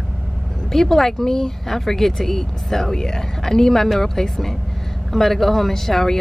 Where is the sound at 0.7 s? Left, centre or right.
Centre.